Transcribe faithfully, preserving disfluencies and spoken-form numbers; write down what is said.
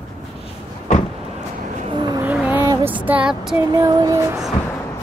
You never stop to notice.